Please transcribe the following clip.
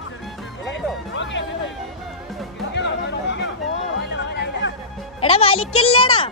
എടാ വലിക്കില്ലേടാ.